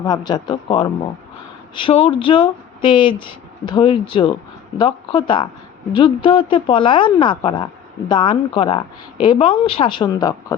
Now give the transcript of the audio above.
স্বভাবজাত কর্ম। শৌর্য, তেজ, ধৈর্য, দক্ষতা, যুদ্ধ হতে পলায়ন না করা, দান করা এবং শাসন দক্ষতা।